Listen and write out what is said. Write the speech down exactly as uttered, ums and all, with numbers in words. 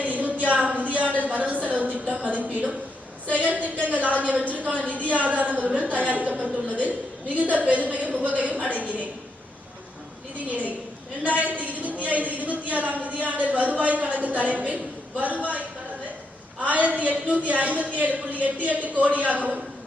இருபத்தி ஆறாம் நிதியாண்டில் வரவு செலவு திட்டம் மதிப்பீடும் செயல் திட்டங்கள் ஆகியவற்றுக்கான நிதி ஆதாரங்களுடன் தயாரிக்கப்பட்டுள்ளதில் மிகுந்த பெருமையும் உவகையும் அடைகிறேன். நிதிநிலை. இரண்டாயிரத்தி இருபத்தி ஐந்து இருபத்தி ஆறாம் நிதியாண்டில் வருவாய் கணக்கு தலைப்பில் வருவாய் வரவு ஆயிரத்தி எட்நூத்தி ஐம்பத்தி ஏழு புள்ளி எட்டு எட்டு கோடியாகவும்.